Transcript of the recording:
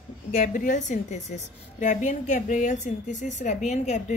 Gabriel synthesis. Rabian Gabriel synthesis. Rabian Gabriel.